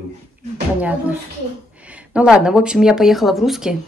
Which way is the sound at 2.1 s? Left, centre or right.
Centre.